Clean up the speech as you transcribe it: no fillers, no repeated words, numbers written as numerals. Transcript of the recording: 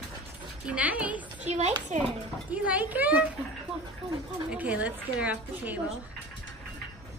Be nice. She likes her. Do you like her? Okay, let's get her off the table.